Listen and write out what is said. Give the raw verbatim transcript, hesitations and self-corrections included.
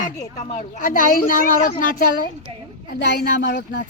આ ડાઈ ના મારો ના ચાલે, આ ડાઈ ના મારો ના.